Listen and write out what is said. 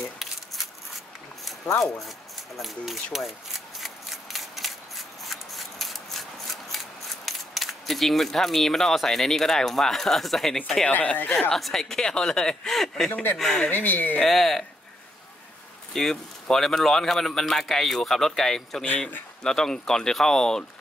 เหล้าครับบรั่นดีช่วย จริงๆถ้ามีไม่ต้องเอาใส่ในนี้ก็ได้ผมว่า เอาใส่ในแก้ว เอาใส่แก้วเลย วันนี้ลุงเด่นมาเลยไม่มี เออจือพอเลยมันร้อนครับมันมาไกลอยู่ขับรถไกลช่วงนี้เราต้องก่อนจะเข้า